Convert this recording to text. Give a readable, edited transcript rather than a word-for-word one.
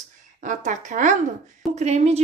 atacado, o creme de